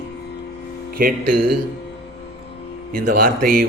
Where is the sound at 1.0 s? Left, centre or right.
Right.